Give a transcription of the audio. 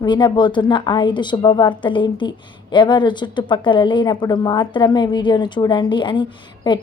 వినబోతున్న ఆ 5 శుభవార్తలేంటి? ఎవరు చుట్టుపక్కల లేనప్పుడు మాత్రమే వీడియోను చూడండి అని.